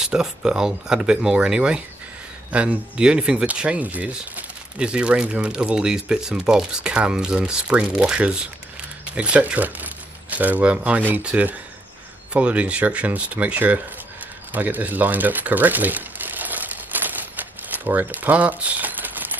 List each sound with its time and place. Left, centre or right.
0.0 s speech: centre
14.5 s crumpling: right